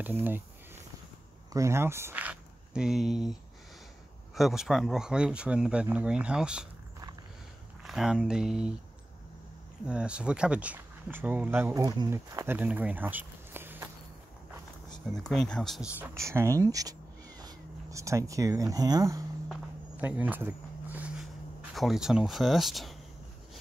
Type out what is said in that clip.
In the greenhouse, the purple sprouting broccoli, which were in the bed in the greenhouse, and the Savoy cabbage, which were all in the bed in the greenhouse. So the greenhouse has changed. Just take you in here, take you into the polytunnel first.